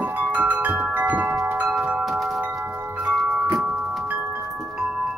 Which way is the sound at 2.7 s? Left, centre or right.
Right.